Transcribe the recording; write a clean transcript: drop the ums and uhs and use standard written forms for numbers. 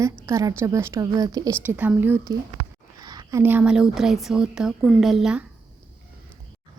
कराडच्या बसस्टॉपवरती ST थांबली होती आणि आम्हाला उतरायचं होतं कुंडलला.